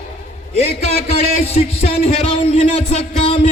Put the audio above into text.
एकाकडे शिक्षण हेरावून घेण्याचं काम.